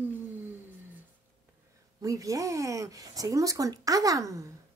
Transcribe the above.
Muy bien. Seguimos con Adam.